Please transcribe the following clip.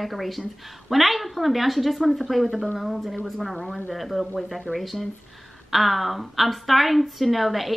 Decorations. When I even pull them down, she just wanted to play with the balloons and it was going to ruin the little boy's decorations. I'm starting to know that it